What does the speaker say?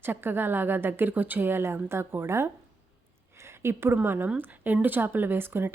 చక్కగా అలాగా దగ్గరికి వచ్చేయాలి అంతా కూడా. ఇప్పుడు మనం ఎండు చేపలు వేసుకునే.